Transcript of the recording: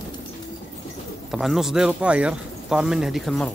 طبعا نص ديله طاير، طار مني هذيك المرة.